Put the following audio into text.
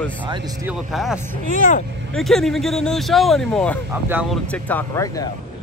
I had to steal a pass. Yeah, it can't even get into the show anymore. I'm downloading TikTok right now.